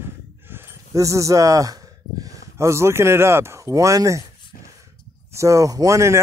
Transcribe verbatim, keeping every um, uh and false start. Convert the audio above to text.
This is, uh, I was looking it up. One, so one in